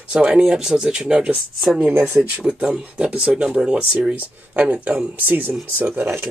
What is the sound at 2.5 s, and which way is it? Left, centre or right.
Speech, centre.